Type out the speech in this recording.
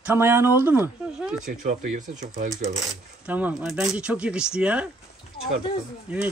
Tam ayağına oldu mu? İçine çorap da girse çok daha güzel olur. Tamam. Ay, bence çok yakıştı ya. Çıkar bakalım. Evet.